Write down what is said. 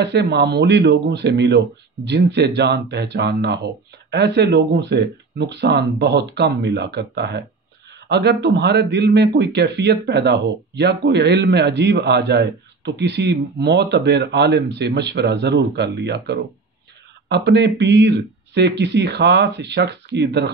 ऐसे मामूली लोगों से मिलो जिनसे जान पहचान ना हो। ऐसे लोगों से नुकसान बहुत कम मिला करता है। अगर तुम्हारे दिल में कोई कैफियत पैदा हो या कोई इल्म अजीब आ जाए तो किसी मोतबर आलिम से मशवरा ज़रूर कर लिया करो। अपने पीर से किसी ख़ास शख्स की।